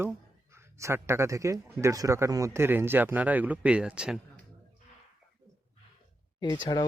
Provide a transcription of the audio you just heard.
60 টাকা থেকে 150 টাকার মধ্যে রেঞ্জে আপনারা এগুলো পেয়ে যাচ্ছেন। এছাড়াও।